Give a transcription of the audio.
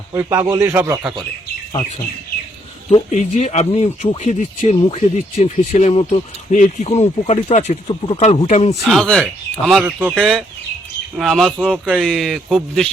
ওই পাগলই সব রক্ষা করে। আচ্ছা, তো এই যে আপনি চোখে দিচ্ছেন, মুখে দিচ্ছেন ফেসিয়ালের মতো, মানে এর কি কোনো উপকারিতা আছে? এটা তো total vitamin C. আছে। আমার চোখ এই খুব দৃষ্টি।